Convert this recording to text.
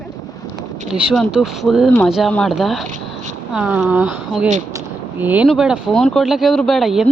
ರಿಷು ಅಂತೂ ಫುಲ್ ಮಜಾ ಮಾಡ್ದ. ಅವ್ನಿಗೆ ಏನು ಬೇಡ, ಫೋನ್ ಕೊಡ್ಲಿಕ್ಕೆ ಹೋದ್ರು ಬೇಡ.